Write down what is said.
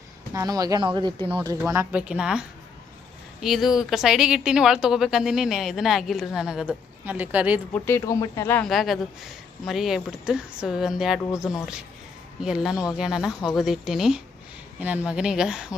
ನಾನು ಒಗ್ಗರಣೆ ಒಗೆದಿಟ್ಟಿ ನೋಡ್ರಿ, ಈಗ ಒಣಾಕ್ಬೇಕಿನ. ಇದು ಸೈಡಿಗೆ ಇಟ್ಟಿನಿ, ಒಳಗೆ ತೊಗೋಬೇಕಂದಿನಿ, ಇದನ್ನೇ ಆಗಿಲ್ಲ ರೀ ನನಗದು. ಅಲ್ಲಿ ಕರಿದು ಬುಟ್ಟಿ ಇಟ್ಕೊಂಡ್ಬಿಟ್ನಲ್ಲ, ಹಂಗಾಗಿ ಅದು ಮರಿ ಆಗ್ಬಿಡ್ತು. ಸೊ ಒಂದೆರಡು ಉಳ್ದು ನೋಡ್ರಿ. ಎಲ್ಲನೂ ಒಗ್ಗರಣೆನ ಒಗೆದಿಟ್ಟಿನಿ. ನನ್ನ ಮಗನಿಗೆ.